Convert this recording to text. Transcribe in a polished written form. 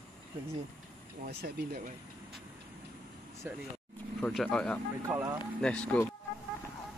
等先，我係 set 邊隻位？set 呢個 Project 愛啊。 Record 啦。 Let's go。